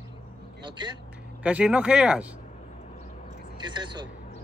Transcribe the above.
¿No qué? Casi no jeas. ¿Qué es eso?